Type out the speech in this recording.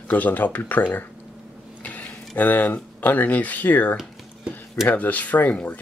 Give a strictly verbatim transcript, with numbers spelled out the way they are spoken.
Goes on top of your printer. And then underneath here, we have this framework.